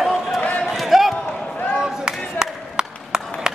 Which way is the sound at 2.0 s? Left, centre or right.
Centre.